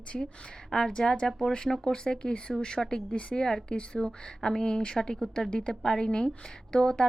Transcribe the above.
আর যা যা প্রশ্ন করছে কিছু সঠিক দিছি আর কিছু আমি সঠিক উত্তর দিতে পারিনি। তো তার।